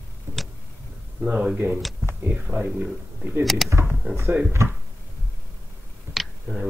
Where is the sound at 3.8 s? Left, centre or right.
Centre.